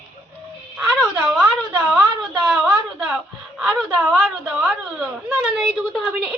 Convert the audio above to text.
আরো দাও, আরো দাও, আরো দাও, আরো দাও, আরো দাও, আরো দাও, আরো দাও। না না না, এইটুকু তো হবে না।